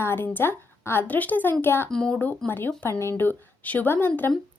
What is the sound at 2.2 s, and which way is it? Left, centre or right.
A woman's voice, left.